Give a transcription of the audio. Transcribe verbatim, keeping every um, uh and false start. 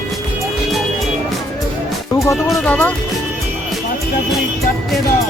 লেবু কত করে দাদা? পাঁচটা কুড়ি, চারটে দশ।